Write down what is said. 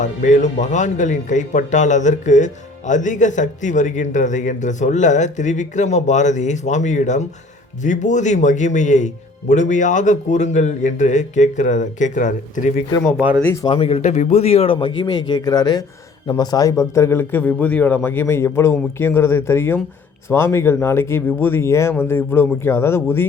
மேலும் மகான்களின் கைப்பட்டால் அதற்கு அதிக சக்தி வருகின்றது என்று சொல்ல திரிவிக்ரம பாரதி சுவாமியிடம் விபூதி மகிமையை முழுமையாக கூறுங்கள் என்று கேட்கிறாரு. திரிவிக்ரம பாரதி சுவாமிகள்கிட்ட விபூதியோட மகிமையை கேட்குறாரு. நம்ம சாய் பக்தர்களுக்கு விபூதியோட மகிமை எவ்வளவு முக்கியங்கிறது தெரியும். சுவாமிகள் நாளைக்கு விபூதி ஏன் வந்து இவ்வளோ முக்கியம், அதாவது